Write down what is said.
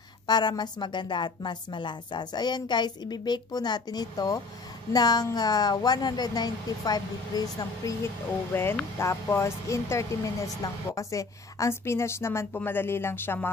para mas maganda at mas malasa. So, ayan guys, ibibake po natin ito ng 195 degrees ng preheat oven. Tapos, in 30 minutes lang po kasi ang spinach naman po madali lang siya.